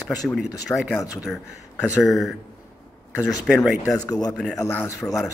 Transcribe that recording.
Especially when you get the strikeouts with her, because her spin rate does go up and it allows for a lot of